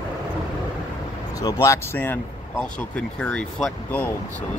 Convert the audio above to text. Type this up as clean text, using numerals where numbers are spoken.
So black sand also can carry flecked gold. So